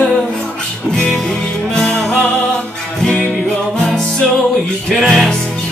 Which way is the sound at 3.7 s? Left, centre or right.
Centre.